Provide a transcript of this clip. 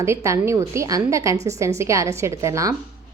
மாதிரி தண்ணி ஊற்றி அந்த கன்சிஸ்டன்சிக்கு அரைச்சி எடுத்துடலாம்.